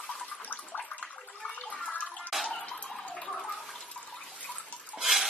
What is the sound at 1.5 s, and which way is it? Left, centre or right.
Bathtub, left.